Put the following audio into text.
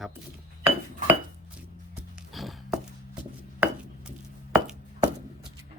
ครับ